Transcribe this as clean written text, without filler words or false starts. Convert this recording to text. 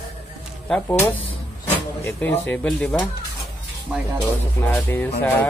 Tapos, ito yung swivel, di ba? Tusok natin yan sa